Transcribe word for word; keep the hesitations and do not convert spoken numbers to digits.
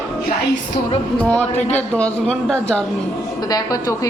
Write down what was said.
Guys, তোমরা ন থেকে দশ ঘন্টা জার্নি। তো দেখো চোখে।